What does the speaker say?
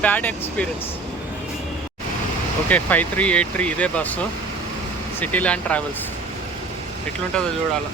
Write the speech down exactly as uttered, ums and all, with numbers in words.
Bad experience. Okay, five three eight three ఇదే bus, city land travels. ఎట్లుంటుందో చూడాలి.